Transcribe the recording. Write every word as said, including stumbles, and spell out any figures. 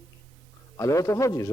Ale o to chodzi,